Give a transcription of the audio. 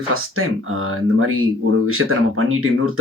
First time இந்த மாதிரி ஒரு விஷயத்த நம்ம பண்ணிட்டு இன்னொருத்தர்.